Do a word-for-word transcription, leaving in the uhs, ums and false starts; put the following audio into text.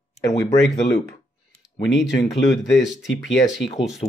And we break the loop. We need to include this T P S equals to